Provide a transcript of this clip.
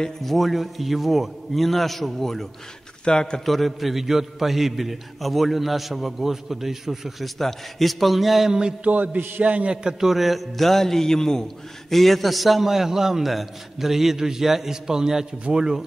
Волю Его, не нашу волю, та, которая приведет к погибели, а волю нашего Господа Иисуса Христа. Исполняем мы то обещание, которое дали Ему. И это самое главное, дорогие друзья, исполнять волю.